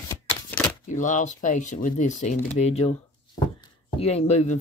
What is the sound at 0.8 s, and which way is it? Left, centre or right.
Speech, left.